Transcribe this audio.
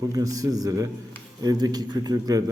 Bugün sizlere evdeki kötülüklerden